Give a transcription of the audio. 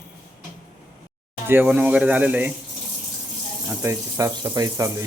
जेवण वगैरे झालेलं आहे, आता याची साफसफाई चालू आहे.